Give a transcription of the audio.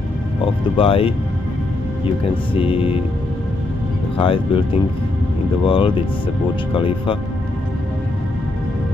Of Dubai, you can see the highest building in the world. It's Burj Khalifa.